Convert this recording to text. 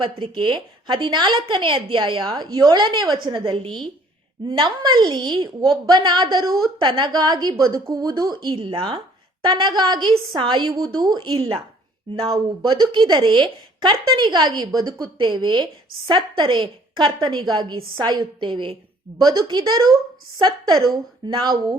ಪತ್ರಿಕೆ 14ನೇ ಅಧ್ಯಾಯ 7ನೇ ವಚನದಲ್ಲಿ, ನಮ್ಮಲ್ಲಿ ಒಬ್ಬನಾದರೂ ತನಗಾಗಿ ಬದುಕುವುದೂ ಇಲ್ಲ, ತನಗಾಗಿ ಸಾಯುವುದೂ ಇಲ್ಲ. ನಾವು ಬದುಕಿದರೆ ಕರ್ತನಿಗಾಗಿ ಬದುಕುತ್ತೇವೆ, ಸತ್ತರೆ ಕರ್ತನಿಗಾಗಿ ಸಾಯುತ್ತೇವೆ. ಬದುಕಿದರೂ ಸತ್ತರೂ ನಾವು.